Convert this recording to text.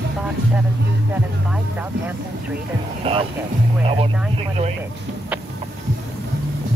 Box 7275 Southampton Street and Market Square 926.